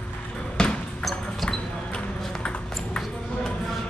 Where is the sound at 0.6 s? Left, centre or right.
Centre.